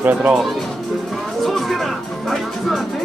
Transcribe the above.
Troppi.